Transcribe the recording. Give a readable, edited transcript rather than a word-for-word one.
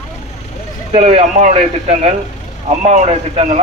தலைவி அம்மாவுடைய திட்டங்கள்.